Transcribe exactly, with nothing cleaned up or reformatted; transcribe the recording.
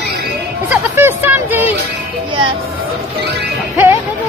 Is that the first Sandy? Yes. Put it.